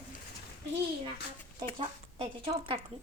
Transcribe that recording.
พี่นะครับ แต่จะชอบกัดคน